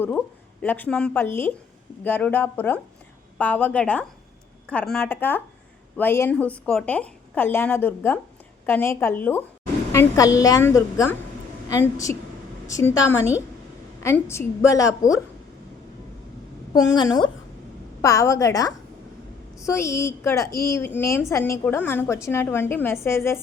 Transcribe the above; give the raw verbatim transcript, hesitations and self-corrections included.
Lakshmampalli, Garudapuram, Pavagada, Karnataka, Y N Hoskote, Kalyandurg, Kanekal and Kalyandurg and చి Chintamani and Chikballapur, Punganur, Pavagada. So ఇక్కడ ఈ names అన్నీ కూడా మనకు వచ్చినటువంటి మెసేజెస్.